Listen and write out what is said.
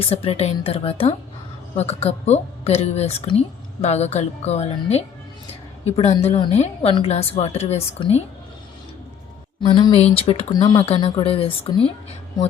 Separate అయిన తర్వాత ఒక కప్పు పెరుగు వేసుకుని బాగా కలుపుకోవాలండి. ఇప్పుడు అందులోనే 1 గ్లాస్ వాటర్ వేసుకుని మనం వేయించి పెట్టుకున్న మకానా కూడా వేసుకుని మూత.